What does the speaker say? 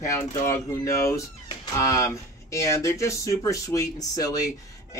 Pound dog, who knows. And they're just super sweet and silly.